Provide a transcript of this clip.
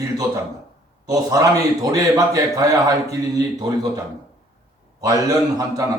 길도자입니다. 또 사람이 도리에 맞게 가야 할 길이니 도리도자입니다. 관련 한자는.